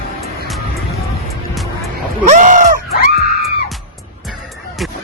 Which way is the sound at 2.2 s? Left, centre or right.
Right.